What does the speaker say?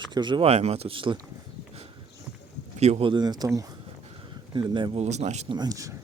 Трошки вживаємо, а тут йшли півгодини тому. Людей було значно менше.